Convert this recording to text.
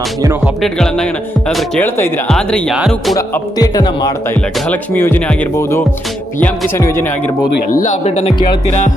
ಏನೋ ಅಪ್ಡೇಟ್ಗಳನ್ನು ನನ್ನ ಹತ್ರ ಕೇಳ್ತಾ ಇದ್ದೀರಾ. ಆದರೆ ಯಾರೂ ಕೂಡ ಅಪ್ಡೇಟನ್ನು ಮಾಡ್ತಾ ಇಲ್ಲ. ಗೃಹಲಕ್ಷ್ಮಿ ಯೋಜನೆ ಆಗಿರ್ಬೋದು, PM Kisan ಯೋಜನೆ ಆಗಿರ್ಬೋದು, ಎಲ್ಲ ಅಪ್ಡೇಟನ್ನು ಕೇಳ್ತೀರಾ.